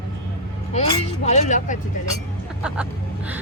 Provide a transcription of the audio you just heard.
আমার বেশ ভালো লাক আছে তাহলে।